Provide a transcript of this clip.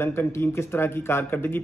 Lankan team किस तरह की कारकर्दगी।